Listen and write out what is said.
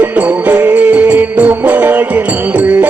வேண்டுமா என்று.